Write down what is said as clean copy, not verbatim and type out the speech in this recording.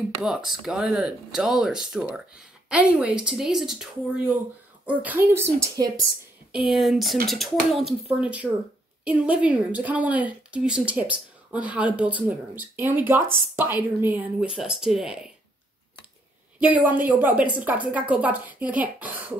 Bucks. Got it at a dollar store. Anyways, today's a tutorial or kind of some tips and some tutorial on some furniture in living rooms. I kind of want to give you some tips on how to build some living rooms. And we got Spider-Man with us today. Yo, yo, I'm the yo, bro. Better subscribe to the got cool vibes. Think I can't.